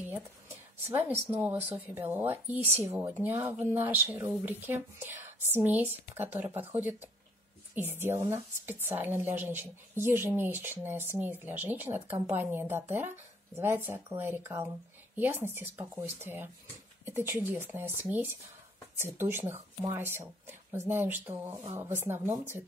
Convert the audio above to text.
Привет! С вами снова Софья Белова, и сегодня в нашей рубрике смесь, которая подходит и сделана специально для женщин. Ежемесячная смесь для женщин от компании doTERRA называется Clary Calm. Ясность и спокойствие. Это чудесная смесь цветочных масел. Мы знаем, что в основном цветочные